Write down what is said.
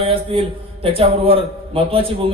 असतील, त्याच्याबरोबर महत्वाची भूमिका.